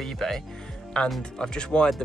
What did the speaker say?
eBay, and I've just wired them.